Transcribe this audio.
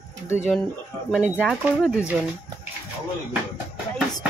দুজন, মানে যা করবে দুজন।